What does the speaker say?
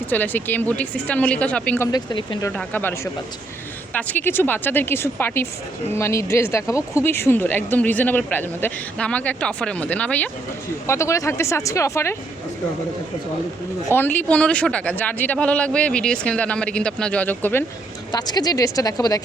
চলে আসি KM boutiques, eastern Mallika shopping complex, elephant road, Dhaka 1205। তো আজকে কিছু বাচ্চাদের কিছু পার্টি মানে ড্রেস দেখাবো, খুবই সুন্দর, একদম রিজনেবল প্রাইসের মধ্যে, ধামাকা একটা অফারের মধ্যে। না ভাইয়া, কত করে থাকতেছে আজকের অফারে? অনলি 1500 টাকা। যার যেটা ভালো লাগবে ভিডিও স্ক্রিনে দেওয়ার নাম্বারে কিন্তু আপনারা যোগাযোগ করবেন। তো আজকে যে ড্রেসটা দেখাবো।